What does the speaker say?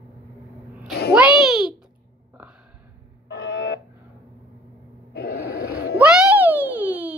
Wait! Wait!